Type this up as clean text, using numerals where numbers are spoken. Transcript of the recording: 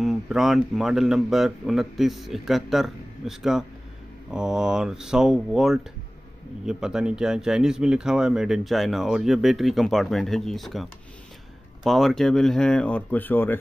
Brand model number 2971 इसका, और 100 volt, ये पता नहीं क्या है, चाइनीज़ में लिखा हुआ है, मेड इन चाइना। और ये बैटरी कंपार्टमेंट है जी इसका, पावर केबल है और कुछ और।